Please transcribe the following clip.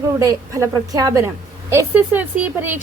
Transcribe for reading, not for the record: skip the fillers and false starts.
ഫലപ്രഖ്യാപനം. SSLC പരീക്ഷ.